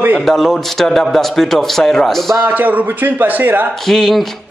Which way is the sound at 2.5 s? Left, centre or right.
Right.